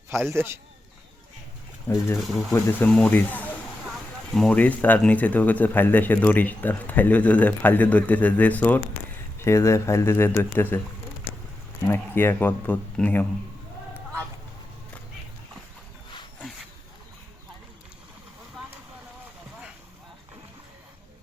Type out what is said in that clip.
File দেশ। ওই যে ও কইতেছে মরিচ মরিচ, আর নিচে তো কইছে ফাইল দিয়ে সে দড়িস, তার ফাইলে যে ফাইল দিয়ে ধরতেছে, যে চোর সে যে ফাইল দিয়ে ধরতেছে। মানে কি এক অদ্ভুত নিয়ম।